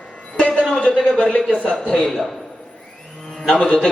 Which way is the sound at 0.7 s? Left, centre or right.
Left.